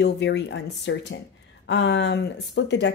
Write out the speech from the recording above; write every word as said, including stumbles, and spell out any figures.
Very uncertain. Um, split the deck.